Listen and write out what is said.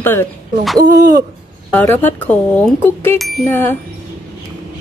เปิดลง สารพัดของกุ๊กกิ๊กนะ